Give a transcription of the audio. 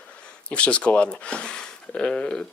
I wszystko ładnie.